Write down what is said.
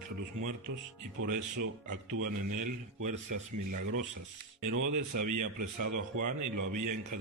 Entre los muertos y por eso actúan en él fuerzas milagrosas. Herodes había apresado a Juan y lo había encadenado.